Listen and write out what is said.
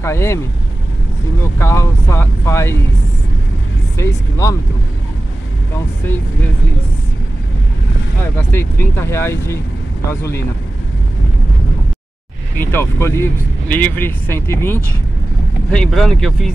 km, se meu carro faz 6 km, então 6 vezes... Ah, eu gastei 30 reais de gasolina. Então ficou livre 120. Lembrando que eu fiz